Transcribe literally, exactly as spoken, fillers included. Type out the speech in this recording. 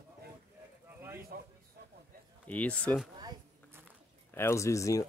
Isso é os vizinhos.